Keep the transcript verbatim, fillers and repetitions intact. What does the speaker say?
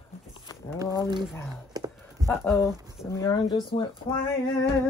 Let's throw all these out. Uh-oh, some yarn just went flying.